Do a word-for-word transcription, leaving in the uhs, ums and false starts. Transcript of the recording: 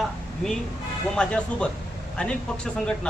मी व माझ्यासोबत अनेक पक्ष संघटना.